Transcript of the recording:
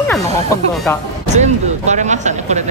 なのこの動画。全部バレましたね、これで。